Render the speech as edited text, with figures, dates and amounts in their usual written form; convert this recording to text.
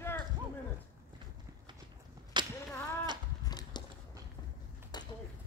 2 minutes. 1.5.